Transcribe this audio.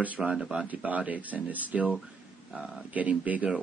Round of antibiotics and is still getting bigger.